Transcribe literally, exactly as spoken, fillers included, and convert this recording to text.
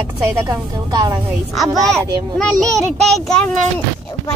Back സൈഡൊക്കെ നമുക്ക് കാണാൻ കഴിയും. അപ്പൊ നല്ല ഇരുട്ടായി കാരണം.